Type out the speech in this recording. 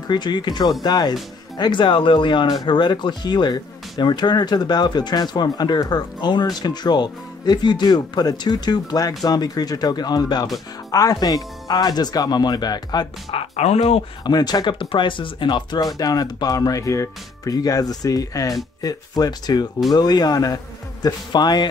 Creature you control dies, exile Liliana, Heretical Healer, then return her to the battlefield, transform under her owner's control. If you do, put a 2/2 black zombie creature token on the battlefield. I think I just got my money back. I don't know. I'm going to check up the prices and I'll throw it down at the bottom right here for you guys to see. And it flips to Liliana, Defiant.